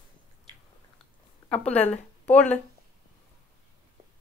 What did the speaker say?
ཨ་པོ་ལ་ལ་པོ་ལ།